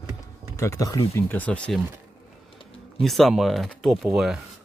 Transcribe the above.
Как-то хлюпенько совсем. Не самая топовая.